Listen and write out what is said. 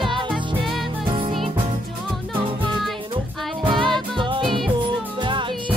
I've never seen. Don't know why I'd ever be so mean.